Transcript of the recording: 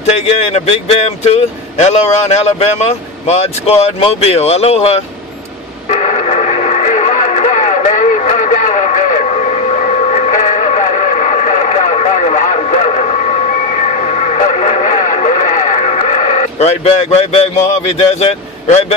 Take care in the Big Bam too. Hello around Alabama. Mod Squad Mobile. Aloha. Hey, Mod Squad, baby. Turn down a little bit. Turn up out here in Southern California, Mojave Desert. Right back, Mojave Desert. Right back.